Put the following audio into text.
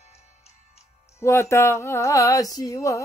私は。